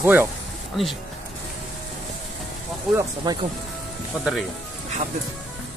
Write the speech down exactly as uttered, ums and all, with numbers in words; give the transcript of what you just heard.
خويا راني جاي. أخويا السلام عليكم. تفضل ريا. حافظك.